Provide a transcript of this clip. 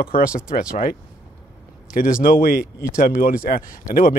Coercive threats, right? Okay, there's no way you tell me all these, and they were.